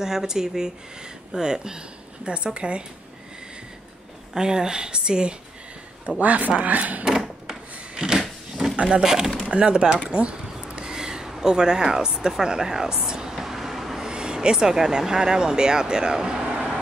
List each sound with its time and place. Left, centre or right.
0.0 s a woman's voice: centre
4.4 s a woman's voice: centre
6.0 s a man's voice: right
7.1 s drawer open or close: centre
8.7 s speech: right
9.0 s speech: centre
9.4 s a sound: right
11.4 s speech: centre
14.0 s speech: right